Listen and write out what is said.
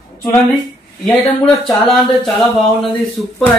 చూడండి, ఈ ఐటమ్ కూడా చాలా అంటే చాలా బాగున్నది, సూపర్.